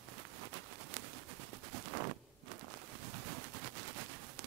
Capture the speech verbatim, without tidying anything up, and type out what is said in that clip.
(no speech)